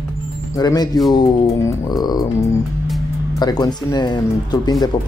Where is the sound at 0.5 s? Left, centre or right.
Centre.